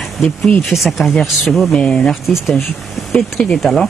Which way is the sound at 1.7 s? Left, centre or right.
Centre.